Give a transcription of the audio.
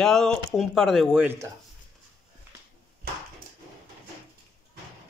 Lado un par de vueltas.